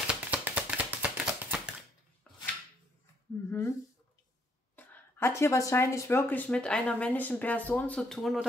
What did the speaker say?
Hat hier wahrscheinlich wirklich mit einer männlichen Person zu tun oder